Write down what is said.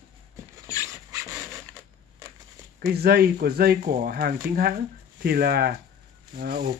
Cái dây của hàng chính hãng thì là ổ.